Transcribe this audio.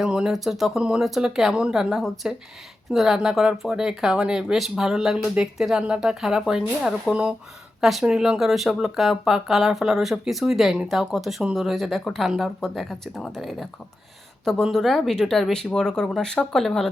মনে হচ্ছে, তখন মনে হচ্ছিলো কেমন রান্না হচ্ছে, কিন্তু রান্না করার পরে মানে বেশ ভালো লাগলো দেখতে। রান্নাটা খারাপ হয়নি, আর কোনো কাশ্মীরি লঙ্কার ওইসব কালার ফালার ওইসব কিছুই দেয়নি, তাও কত সুন্দর হয়েছে। দেখো ঠান্ডার পর দেখাচ্ছি তোমাদের, এই দেখো। তো বন্ধুরা, ভিডিওটা আর বেশি বড় করবো না, সকলে ভালো।